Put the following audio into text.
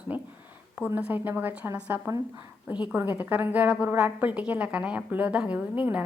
पूर्ण साईडनं बघा छान असं आपण हे करून घ्यायचं, कारण गळाबरोबर 8 पलटी केला का नाही आपलं धागे वगैरे निघणार.